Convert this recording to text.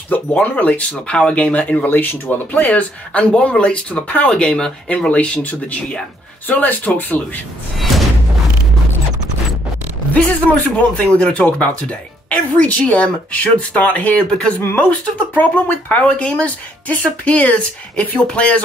That one relates to the Powergamer in relation to other players, and one relates to the Powergamer in relation to the GM. So let's talk solutions. This is the most important thing we're going to talk about today. Every GM should start here because most of the problem with Powergamers disappears if your players